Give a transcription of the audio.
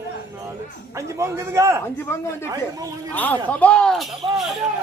4 5 பங்குதுங்க. 5 பங்கு வந்துச்சு. சபா.